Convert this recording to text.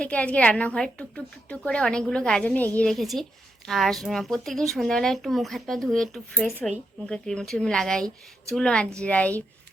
থেকে আজকে রান্নাঘরে টুকটুক টুকটুক করে অনেকগুলো কাজ আমি এগিয়ে রেখেছি। আর প্রত্যেকদিন সন্ধ্যাবেলা একটু মুখ হাত পা ধুয়ে একটু ফ্রেশ হই, মুখে ক্রিম ট্রিম লাগাই, চুল আঁচড়াই।